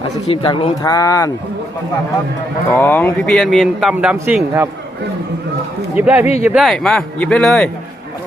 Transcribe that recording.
ไอศครีมจากโรงทาน ของพี่พี่แอดมินตั้มดำซิ่งครับ หยิบได้พี่หยิบได้มาหยิบได้เลย